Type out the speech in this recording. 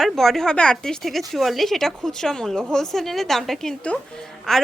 Body হবে 38 থেকে 44। এটা খুচরা মূল্য, হোলসেল নিলে দামটা কিন্তু আরও।